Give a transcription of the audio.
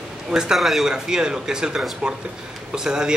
O esta radiografía de lo que es el transporte, pues se da día.